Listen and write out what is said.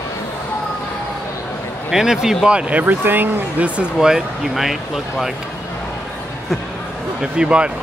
And if you bought everything, this is what you might look like. If you bought